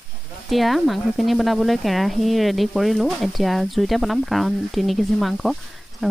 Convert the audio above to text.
এতিয়া মাংসখিনি বনাবলৈ কেৰাহী ৰেডি কৰিলোঁ। এতিয়া জুইতে বনাম, কাৰণ 3 কেজি মাংস। আৰু।